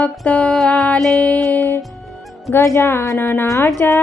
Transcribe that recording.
भक्त आले गजाननाच्या.